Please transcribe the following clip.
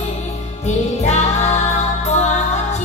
Thì đã quá.